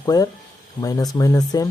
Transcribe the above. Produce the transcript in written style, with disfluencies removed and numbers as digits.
Square minus minus same.